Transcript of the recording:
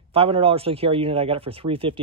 $500 for the Kiara unit. I got it for $350.